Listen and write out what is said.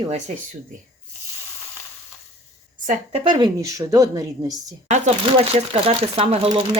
Леся сюди. Все, тепер вимішую до однорідності. Я забула ще сказати саме головне.